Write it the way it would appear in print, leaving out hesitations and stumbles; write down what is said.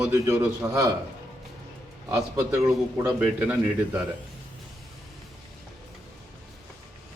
ಮೋದಿಜಿಯವರು ಸಹ ಆಸ್ಪತ್ರೆಗಳಿಗೂ ಕೂಡ ಭೇಟಿಯನ್ನು ನೀಡಿದ್ದಾರೆ.